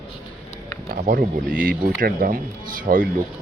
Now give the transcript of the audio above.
আবারও বলি, এই বইটার দাম 6 লক্ষ।